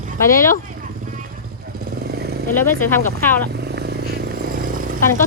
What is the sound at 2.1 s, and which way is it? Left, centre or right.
Vehicle, right.